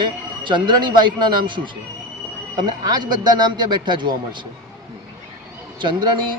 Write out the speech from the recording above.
ચંદ્રની વાઈફના નામ શું છે? તમને આ જ બધા નામ ત્યાં બેઠા જોવા મળશે. ચંદ્રની.